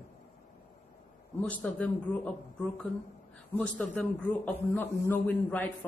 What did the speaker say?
Most of them grow up broken. Most of them grow up not knowing right from.